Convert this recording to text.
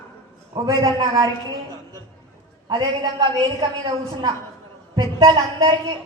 ఉబేదన్న గారికి, అదేవిధంగా వేదిక మీద కూర్చున్న పెద్దలందరికీ.